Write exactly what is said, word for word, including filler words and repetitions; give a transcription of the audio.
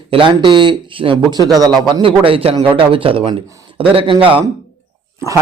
ఎలాంటి బుక్స్ చదవాలి, అవన్నీ కూడా ఇచ్చాను కాబట్టి అవి చదవండి. అదే రకంగా.